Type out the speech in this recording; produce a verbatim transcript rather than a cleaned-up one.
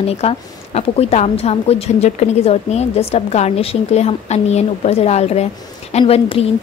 का। आपको कोई ताम झाम, कोई झंझट करने की ज़रूरत नहीं है। जस्ट आप गार्निशिंग के लिए हम अनियन ऊपर से डाल रहे हैं and one green.